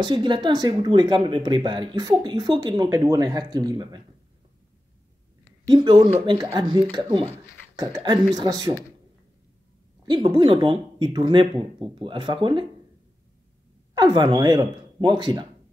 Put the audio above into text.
Parce que gila tan Sékou Touré kamɓe ɓe préparé. Il faut que non kadi wona e hakkille yimɓe ɓen. Yimɓe wonno ɓen ka ɗuma, ka administration. Yimɓe buy no ton, ils tournaient pour Alpha Condé. Alpha no Europe, mo Occident.